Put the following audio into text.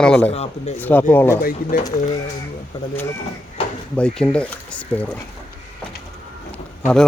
സാധനങ്ങളല്ലേ? Scrap പോലുള്ള. ബൈക്കിന്റെ പെഡലുകളും. ബൈക്കിന്റെ സ്പെയർ. അത്.